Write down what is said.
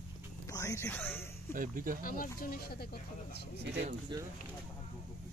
বাইরে। আমার জনের সাথে কথা বলছি। সেটাই বলছি।